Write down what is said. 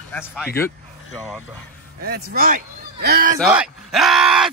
That's fine. You good? That's right. That's right. That's